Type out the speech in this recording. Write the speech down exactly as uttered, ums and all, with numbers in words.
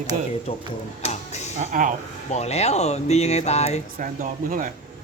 โอเคจบ turn อ้าว อ้าว บอกแล้วตียังไงตาย Stand draw มือเท่าไหร่